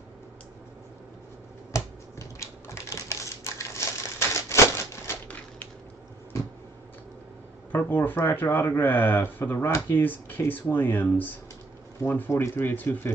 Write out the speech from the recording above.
Purple refractor autograph for the Rockies, Case Williams, 143 of 250.